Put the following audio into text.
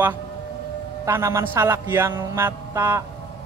Tanaman salak yang mata.